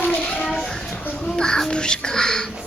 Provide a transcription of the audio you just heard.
Бабушка.